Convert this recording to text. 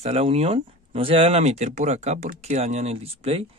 Está la unión. No se vayan a meter por acá porque dañan el display.